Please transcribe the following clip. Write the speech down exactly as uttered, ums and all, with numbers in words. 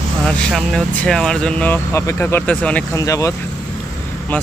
আর সামনে হচ্ছে আমার জন্য অপেক্ষা করতেছে অনেকক্ষণ যাবৎ।